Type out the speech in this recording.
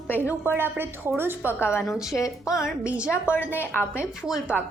પહેલું પડ આપણે થોડું જ પકાવવાનું છે, પણ બીજા પડને આપણે ફૂલ પાક.